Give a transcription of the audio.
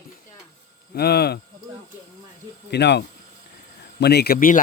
เออ พี่น้อง มื้อนี้ก็มี